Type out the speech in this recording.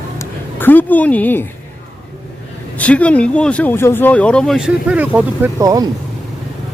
그분이 지금 이곳에 오셔서 여러 번 실패를 거듭했던.